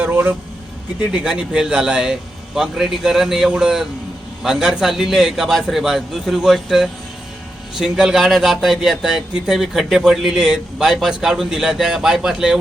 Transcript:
Road किती ठिकाणी fail झाला आहे. कॉन्क्रिटीकरण एवढं भंगार चाललेलं आहे का बास रे बास. दुसरी गोष्ट, सिंगल गाड्या जात आहेत येत आहेत, तिथे बी खड्डे पडलेले आहेत. बायपास काढून दिला, त्या बायपासला.